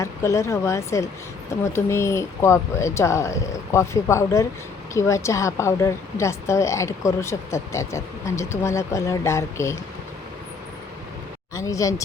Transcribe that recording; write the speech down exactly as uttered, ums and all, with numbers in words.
Colour हवा असेल तर मग तुम्ही कॉफ चा कॉफी पावडर किंवा चहा पावडर जास्त ॲड करू शकतात त्याच्यात, म्हणजे तुम्हाला कलर डार्क येईल. आणि ज्यांची.